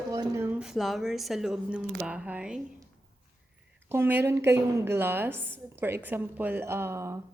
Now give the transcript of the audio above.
Ng flower sa loob ng bahay. Kung meron kayong glass, for example,